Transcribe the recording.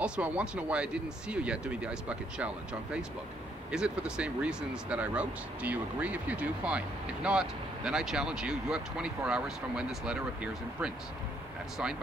Also, I want to know why I didn't see you yet doing the Ice Bucket Challenge on Facebook. Is it for the same reasons that I wrote? Do you agree? If you do, fine. If not, then I challenge you. You have 24 hours from when this letter appears in print. That's signed by